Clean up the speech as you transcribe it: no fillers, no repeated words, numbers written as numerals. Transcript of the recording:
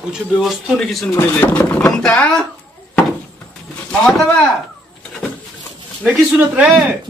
कुछ व्यवस्था नहीं किसन बनैले। ममता, ममता बा नहीं सुनत रे।